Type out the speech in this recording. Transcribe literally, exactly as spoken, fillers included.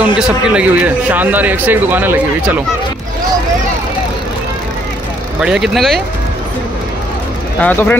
उनकी सबकी लगी हुई है, शानदार एक से एक दुकानें लगी हुई है। चलो बढ़िया, कितने का ये? हाँ तो फ्रेंड।